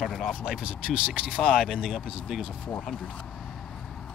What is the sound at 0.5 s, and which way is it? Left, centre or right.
Speech, right.